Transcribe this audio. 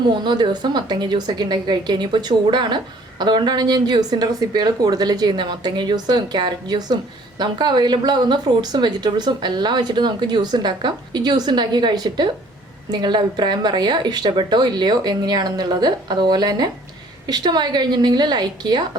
3 ദിവസം മത്തങ്ങ ജ്യൂസൊക്കെ ഉണ്ടാക്കി കഴിക്കുക. ഇനിയിപ്പോൾ ചൂടാണ്, അതുകൊണ്ടാണ് ഞാൻ ജ്യൂസിന്റെ റെസിപ്പികൾ കൂടുതൽ ചെയ്യുന്നത്. മത്തങ്ങ ജ്യൂസും ക്യാരറ്റ് ജ്യൂസും നമുക്ക് അവൈലബിൾ ആകുന്ന ഫ്രൂട്ട്സും വെജിറ്റബിൾസും എല്ലാം വെച്ചിട്ട് നമുക്ക് ജ്യൂസ് ഉണ്ടാക്കാം. ഈ ജ്യൂസ് ഉണ്ടാക്കി കഴിച്ചിട്ട് നിങ്ങളുടെ അഭിപ്രായം പറയുക, ഇഷ്ടപ്പെട്ടോ ഇല്ലയോ എങ്ങനെയാണെന്നുള്ളത്. അതുപോലെ തന്നെ ഇഷ്ടമായി കഴിഞ്ഞിട്ടുണ്ടെങ്കിൽ ലൈക്ക് ചെയ്യുക.